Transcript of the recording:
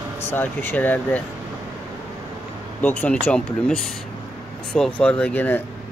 Sağ köşelerde 93 ampulümüz. Sol farda gene.